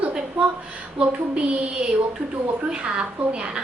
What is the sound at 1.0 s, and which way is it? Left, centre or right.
A woman's voice, right.